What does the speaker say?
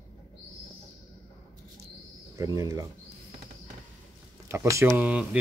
Ganyan lang. Tapos yung